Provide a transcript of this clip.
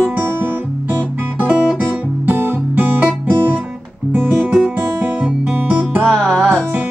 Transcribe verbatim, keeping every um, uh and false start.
पाच.